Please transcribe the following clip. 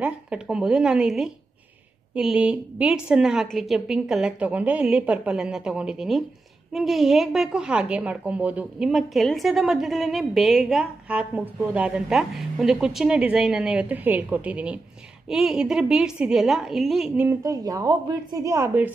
ಕಟ್ಕೊಬೋದು. ನಾನು ಇಲ್ಲಿ ಬೀಡ್ಸನ್ನು ಹಾಕಲಿಕ್ಕೆ ಪಿಂಕ್ ಕಲರ್ ತೊಗೊಂಡೆ, ಇಲ್ಲಿ ಪರ್ಪಲನ್ನು ತೊಗೊಂಡಿದ್ದೀನಿ. ನಿಮಗೆ ಹೇಗೆ ಬೇಕೋ ಹಾಗೆ ಮಾಡ್ಕೊಬೋದು. ನಿಮ್ಮ ಕೆಲಸದ ಮಧ್ಯದಲ್ಲೇ ಬೇಗ ಹಾಕಿ ಮುಗಿಸ್ಬೋದಾದಂಥ ಒಂದು ಕುಚ್ಚಿನ ಡಿಸೈನನ್ನು ಇವತ್ತು ಹೇಳ್ಕೊಟ್ಟಿದ್ದೀನಿ. ಇದ್ರ ಬೀಡ್ಸ್ ಇದೆಯಲ್ಲ, ಇಲ್ಲಿ ನಿಮ್ಮ ಹತ್ರ ಯಾವ ಬೀಡ್ಸ್ ಇದೆಯೋ ಆ ಬೀಡ್ಸ್.